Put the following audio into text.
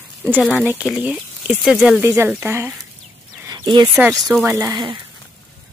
जलाने के लिए, इससे जल्दी जलता है। ये सरसों वाला है।